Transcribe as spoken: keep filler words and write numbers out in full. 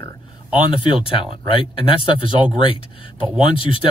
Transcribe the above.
On the field talent, right? And that stuff is all great. But once you step